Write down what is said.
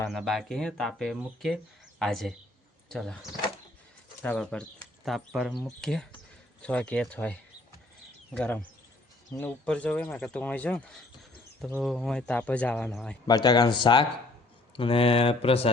બાકી હે, તાપે મૂકીએ આજે. ચલો, તાપા પર, તાપ પર મૂકીએ, છ કે હોય ગરમ ને ઉપર જવું એમાં કે તો હું જાઉં તો હું તાપ જ આવવાનો હોય. બટાકાનું શાક અને પ્રસાદ.